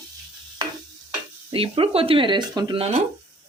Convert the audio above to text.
ఇప్పుడు కొత్తిమీర వేసుకుంటున్నాను.